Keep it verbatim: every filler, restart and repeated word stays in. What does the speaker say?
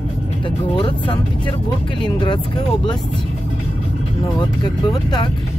Это город Санкт-Петербург и Ленинградская область. Ну вот, как бы вот так.